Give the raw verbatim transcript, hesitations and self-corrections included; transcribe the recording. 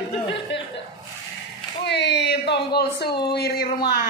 Wih, tonggol suwir Irma.